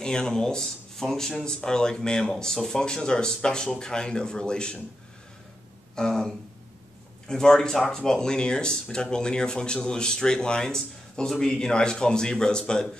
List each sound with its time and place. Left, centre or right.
0.0 s speech: centre
2.5 s speech: centre
2.8 s speech: centre
5.9 s speech: centre